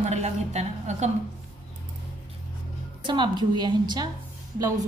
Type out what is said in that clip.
कमरला घेताना माप घेऊया ह्यांच्या ब्लाऊज.